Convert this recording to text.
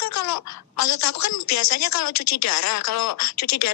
Kan kalau maksud aku kan biasanya kalau cuci darah.